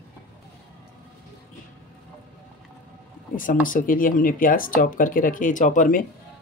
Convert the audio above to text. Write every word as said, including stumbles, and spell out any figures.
इस समोसों के लिए हमने प्याज चॉप करके रखे है चॉपर में।